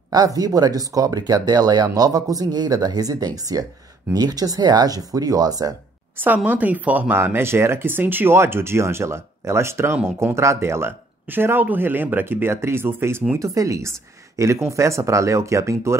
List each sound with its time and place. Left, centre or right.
0.1 s speech: right
6.1 s speech: right
13.4 s speech: right